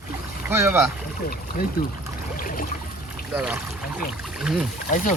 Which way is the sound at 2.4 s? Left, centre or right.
Left.